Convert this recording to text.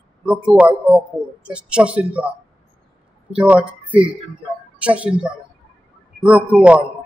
Work toward our goal. Just trust in God. Put our faith in God. Trust in God. Work toward.